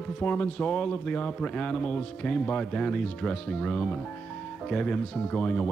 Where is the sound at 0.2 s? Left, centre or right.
Left.